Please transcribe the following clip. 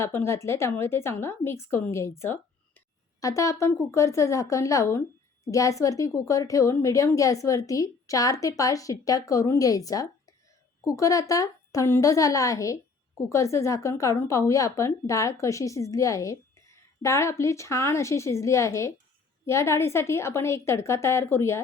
आपण घातलं आहे, त्यामुळे ते चांगलं मिक्स करून घ्यायचं. आता आपण कुकरचं झाकण लावून गॅसवरती कुकर ठेवून मीडियम गॅसवरती 4 ते 5 शिट्ट्या करून घ्यायचा. कुकर आता थंड झाला आहे. कुकरचं झाकण काढून पाहूया आपण डाळ कशी शिजली आहे. डाळ आपली छान अशी शिजली आहे. या डाळीसाठी आपण एक तडका तयार करूया.